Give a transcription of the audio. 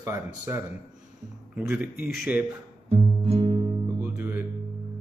5 and 7. We'll do the E shape, but we'll do it.